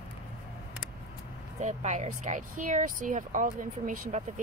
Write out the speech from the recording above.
The buyer's guide here, so you have all the information about the